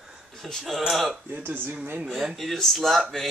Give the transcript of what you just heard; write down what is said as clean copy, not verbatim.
Shut up. You have to zoom in, man. You just slapped me.